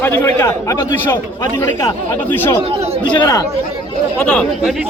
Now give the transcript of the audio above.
200 টাকা, আবার 200, 200 টাকা, আবার 200, 200 টাকা কত?